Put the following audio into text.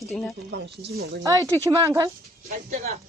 बांसिन। ओइ, তুই কিমান আংকল?